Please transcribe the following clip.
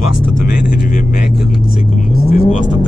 Gosta também, né, de ver Mac, eu não sei como vocês gostam.